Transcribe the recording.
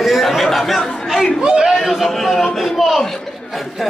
Hey, dat is een penalty, man!